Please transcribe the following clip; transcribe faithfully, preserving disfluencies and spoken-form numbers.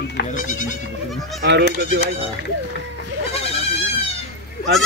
हाँ रोल कर दियो भाई। हाँ।